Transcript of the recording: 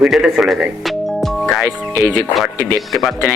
ভিডিওতে চলে যাই। গাইস, এই যে ঘরটি দেখতে পাচ্ছেন।